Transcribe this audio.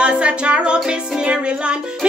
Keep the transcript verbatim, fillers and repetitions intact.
A char up Miss Maryland.